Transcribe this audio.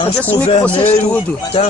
Podia sumir com vocês tudo.